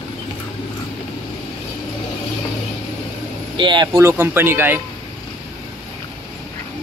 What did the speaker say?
ये Apollo company का है।